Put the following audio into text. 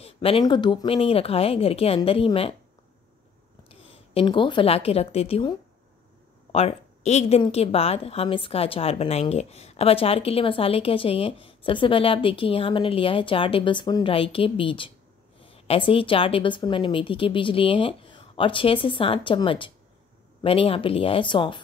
मैंने इनको धूप में नहीं रखा है, घर के अंदर ही मैं इनको फैला के रख देती हूँ और एक दिन के बाद हम इसका अचार बनाएंगे। अब अचार के लिए मसाले क्या चाहिए, सबसे पहले आप देखिए यहाँ मैंने लिया है 4 टेबलस्पून राई के बीज, ऐसे ही 4 टेबलस्पून मैंने मेथी के बीज लिए हैं और 6 से 7 चम्मच मैंने यहाँ पे लिया है सौंफ।